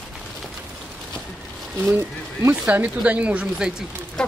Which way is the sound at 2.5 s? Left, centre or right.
Centre.